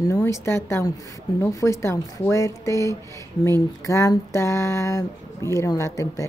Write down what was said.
No fue tan fuerte. Me encanta. Vieron la temperatura.